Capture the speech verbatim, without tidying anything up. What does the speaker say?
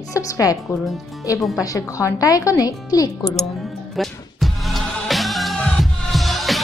Subscribe করুন এবং পাশের ঘন্টা আইকনে ক্লিক করুন।